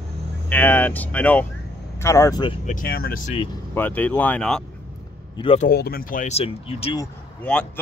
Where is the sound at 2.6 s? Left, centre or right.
Left.